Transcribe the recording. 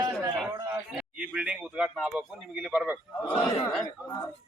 ಈ ಬಿಲ್ಡಿಂಗ್ ಉದ್ಘಾಟನೆ ಆಗ್ಬೇಕು, ನಿಮ್ಗೆ ಇಲ್ಲಿ ಬರ್ಬೇಕು.